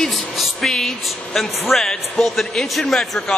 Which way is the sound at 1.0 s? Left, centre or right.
Centre.